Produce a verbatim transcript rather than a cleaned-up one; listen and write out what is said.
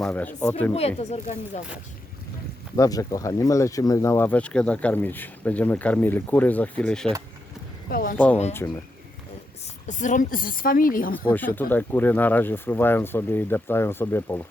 O tym. I Spróbuję to zorganizować. Dobrze, kochani, my lecimy na ławeczkę nakarmić. Będziemy karmili kury, za chwilę się Połączymy. połączymy. Z, z, rom- z, z familią. Spójrzcie, tutaj kury na razie fruwają sobie i deptają sobie po.